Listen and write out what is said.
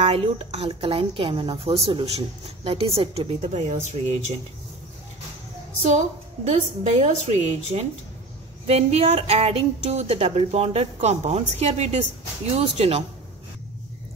Dilute alkaline KMnO4 solution, that is said to be the Baeyer's reagent. So this Baeyer's reagent, when we are adding to the double bonded compounds, here we used, you know.